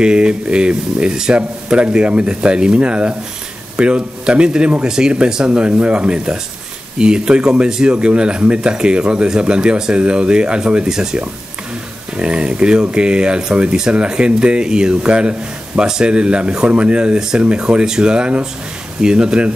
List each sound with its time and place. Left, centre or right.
0.0 s speech: centre
12.2 s speech: right